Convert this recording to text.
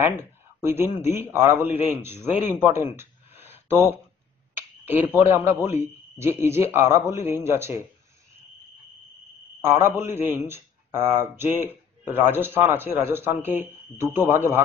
And within the Aravalli range, very important. তো এরপরে আমরা বলি যে এই যে আরাবল্লী রেঞ্জ আছে, আরাবল্লী রেঞ্জ যে রাজস্থান আছে, রাজস্থানকে দুটো ভাগে ভাগ।